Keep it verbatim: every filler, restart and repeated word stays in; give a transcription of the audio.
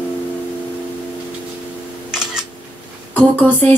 高校生。